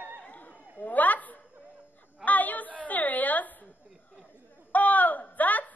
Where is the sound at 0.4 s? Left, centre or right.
Left.